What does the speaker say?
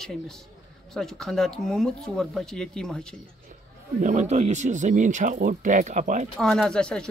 چھِ أمِس۔ أمِس حظ چھُ خانٛدار تہِ موٗمُت، ژور بَچہِ، یتیٖم حظ چھِ یہِ۔ مےٚ ؤنۍ تو، یُس یہِ زٔمیٖن چھا اوٚڑ ٹرٛیک اَپارِ؟ اہن حظ، اَسہِ حظ چھُ۔